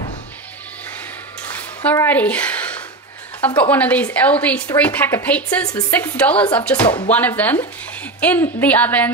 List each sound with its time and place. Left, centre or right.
1.5 s speech: centre